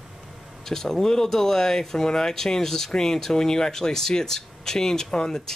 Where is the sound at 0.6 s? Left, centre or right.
Centre.